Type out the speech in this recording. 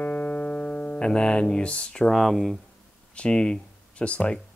And then you strum G just like